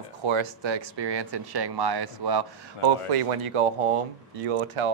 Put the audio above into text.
Of course, the experience in Chiang Mai as well. Hopefully, when you go home, you will tell